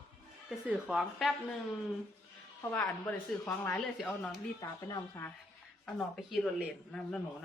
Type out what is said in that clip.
ไปซื้อของแป๊บหนึ่งเพราะว่าอันบ่ได้ซื้อของหลายเลยสิเอาน้องลีตาไปนำค่ะ เอาน้องไปขี่รถเล่นนำนะหนู